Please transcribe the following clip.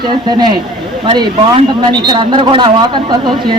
చేస్తేనే మరి బాగుంటుందని ఇక్కడ అందరూ కూడా వాకర్స్ అసోసియేషన్.